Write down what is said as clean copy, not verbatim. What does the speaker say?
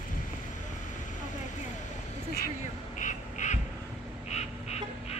Okay, here. This is for you.